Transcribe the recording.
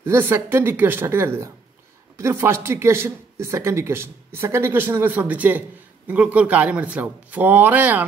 ഇത് സെക്കൻഡ് ഇക്വേഷനായിട്ട് കരുതുക. ഇതൊരു ഫസ്റ്റ് ഇക്വേഷൻ, ഇത് സെക്കൻഡ് ഇക്വേഷൻ. ഈ സെക്കൻഡ് ഇക്വേഷൻ നിങ്ങൾ ശ്രദ്ധിച്ചേ, നിങ്ങൾക്കൊരു കാര്യം മനസ്സിലാവും. 4a ആണ്.